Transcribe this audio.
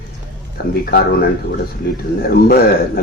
தம்பி கார்வண்ணன் கூட சொல்லிட்டு இருந்தேன். ரொம்ப.